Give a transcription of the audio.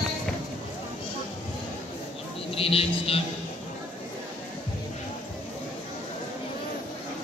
1239 start.